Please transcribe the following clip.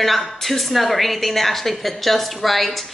They're not too snug or anything. They actually fit just right.